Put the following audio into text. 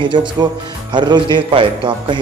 हेजहॉग्स को हर रोज दे पाए तो आपका।